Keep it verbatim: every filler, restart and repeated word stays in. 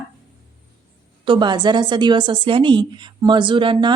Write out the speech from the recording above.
तो बाजाराचा दिवस असल्याने मजुरांना.